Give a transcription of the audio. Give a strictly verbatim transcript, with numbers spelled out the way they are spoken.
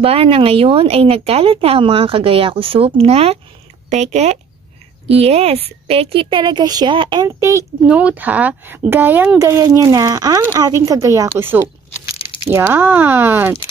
Ba na ngayon ay nagkalat na ang mga Kagayaku soap na peke? Yes, peke talaga siya. And take note ha, gayang-gaya niya na ang ating Kagayaku soap. Yan.